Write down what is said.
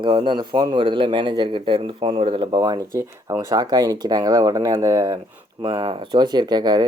அங்கே வந்து அந்த ஃபோன் வருதுல, மேனேஜர்கிட்ட இருந்து ஃபோன் வருதுல பவானிக்கு, அவங்க ஷாக்காகி நிற்கிறாங்களா. உடனே அந்த ஜோசியர் கேட்காரு.